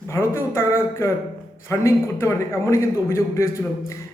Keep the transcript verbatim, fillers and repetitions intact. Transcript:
ভারতেও তারা ফান্ডিং করতে পারেনি, এমনই কিন্তু অভিযোগ উঠে এসেছিলো।